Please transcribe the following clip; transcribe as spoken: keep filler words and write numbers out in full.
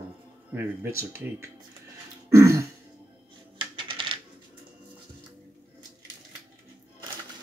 Maybe bits of cake.